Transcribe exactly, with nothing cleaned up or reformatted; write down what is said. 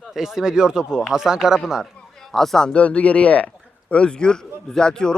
Teslim ediyor topu. Hasan Karapınar. Hasan döndü geriye. Özgür düzeltiyorum.